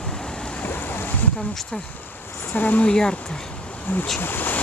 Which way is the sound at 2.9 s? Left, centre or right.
Centre.